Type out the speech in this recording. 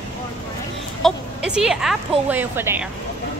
Oh, is he an apple way over there?